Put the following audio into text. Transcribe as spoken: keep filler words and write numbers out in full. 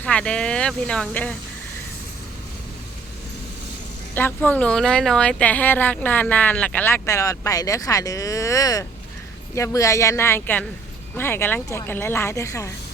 ค่ะเด้อพี่น้องเด้อ รักพวกหนูน้อยๆ แต่ให้รักนานๆแล้วก็รักตลอดไปเด้อค่ะเด้อ อย่าเบื่ออย่านายกัน มาให้กำลังใจกันหลายๆเด้อค่ะ